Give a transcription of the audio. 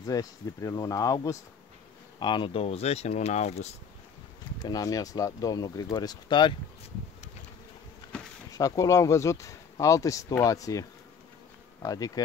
De prin luna august, anul 20, în luna august, când am mers la domnul Grigore Scutari, și acolo am văzut altă situație, adică.